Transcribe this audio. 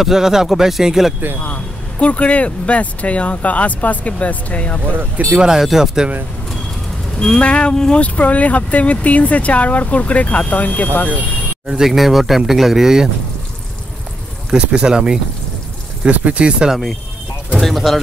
सब जगह से आपको बेस्ट यहीं के लगते हैं? हाँ, कुरकुरे बेस्ट है यहाँ का, आसपास के बेस्ट है यहाँ पर। और कितनी बार आए थे हफ्ते में? मैं मोस्ट प्रोबेबली हफ्ते में 3 से 4 बार कुरकुरे खाता हूँ इनके पास। देखने में बहुत टेम्पटिंग लग रही है ये क्रिस्पी सलामी, क्रिस्पी चीज़ सलामी। अच्छा, ये मसाला।